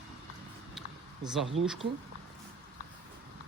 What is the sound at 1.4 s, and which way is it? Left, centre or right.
Speech, right.